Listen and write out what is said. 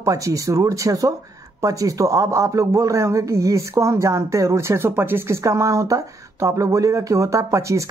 25, root 625। तो अब आप लोग बोल रहे होंगे कि इसको हम जानते हैं, रूट 625 किसका मान होता है, तो आप लोग बोलिएगा कि होता है 25।